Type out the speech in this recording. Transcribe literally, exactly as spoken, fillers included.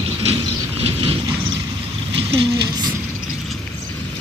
Yes.